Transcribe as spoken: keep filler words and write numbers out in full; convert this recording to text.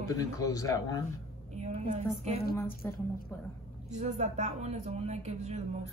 Open and close that one. Y ahora la Esta puedo izquierda. Más, pero no puedo. She says that that one is the one that gives her the most.